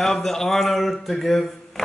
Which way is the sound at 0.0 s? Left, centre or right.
Centre.